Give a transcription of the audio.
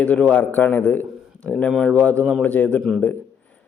ചെയ്തൊരു വർക്കാണിത്. ഇതിന്റെ മേൽഭാഗത്ത് നമ്മൾ ചെയ്തിട്ടുണ്ട്.